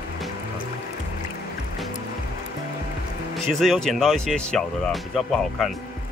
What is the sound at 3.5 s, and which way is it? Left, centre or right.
Speech, centre.